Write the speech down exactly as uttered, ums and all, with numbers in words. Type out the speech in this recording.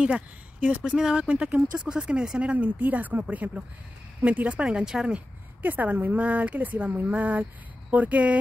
Y después me daba cuenta que muchas cosas que me decían eran mentiras, como por ejemplo, mentiras para engancharme, que estaban muy mal, que les iba muy mal, porque